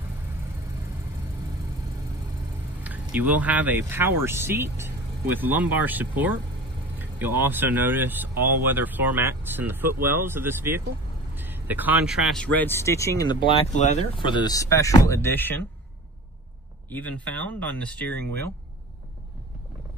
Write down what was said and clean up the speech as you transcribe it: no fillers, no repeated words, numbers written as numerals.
You will have a power seat with lumbar support. You'll also notice all-weather floor mats in the footwells of this vehicle. The contrast red stitching in the black leather for the special edition, even found on the steering wheel.